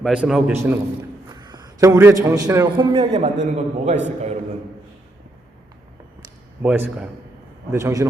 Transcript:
말씀을 하고 계시는 겁니다. 그럼 우리의 정신을 혼미하게 만드는 건 뭐가 있을까요, 여러분? 뭐가 있을까요? 내 정신을